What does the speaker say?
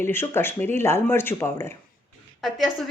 લઈશું કાશ્મીરી લાલ મરચું પાવડર. અત્યાર સુધી.